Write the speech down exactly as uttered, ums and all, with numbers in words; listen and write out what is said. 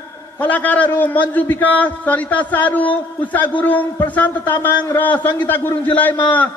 कलाकारहरू मन्जु विक, सरिता सारू, उषा गुरुङ, प्रशान्त तामाङ र सङ्गीता गुरुङजीलाई म।